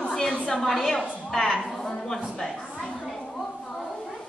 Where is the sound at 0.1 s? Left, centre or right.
Centre.